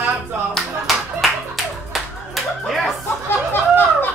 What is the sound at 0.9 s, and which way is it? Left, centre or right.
Clapping, centre.